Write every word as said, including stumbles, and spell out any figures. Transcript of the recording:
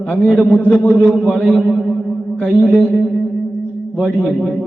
അങ്ങയുടെ മുദ്രമോതിരവും വളയും കയ്യിലെ വടിയും.